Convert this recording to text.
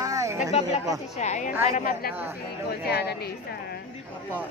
Nagbablog kasi siya. Ayan, para ma-vlog ko si Konsehala Lisa. Opo.